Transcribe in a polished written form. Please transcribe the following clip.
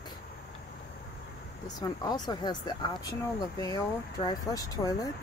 This one also has the optional Laveo dry flush toilet.